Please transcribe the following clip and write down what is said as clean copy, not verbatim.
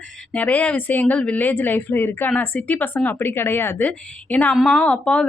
நிறைய விஷயங்கள் வில்லேஜ் லைஃப்பில் இருக்குது. ஆனால் சிட்டி பசங்க அப்படி கிடையாது. ஏன்னா அம்மாவும் அப்பாவும்.